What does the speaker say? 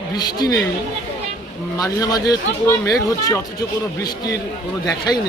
বৃষ্টি নেই, মাঝে মাঝে একটু কোনো মেঘ হচ্ছে, অথচ কোনো বৃষ্টির কোনো দেখাই নেই।